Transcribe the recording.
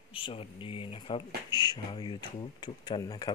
สวัสดีนะครับ ชาว YouTube ทุกท่านนะครับ